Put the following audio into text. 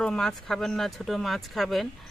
মাছ খাবেন না, ছোট মাছ খাবেন।